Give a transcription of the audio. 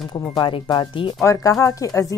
को मुबारकबाद दी और कहा कि अजीम।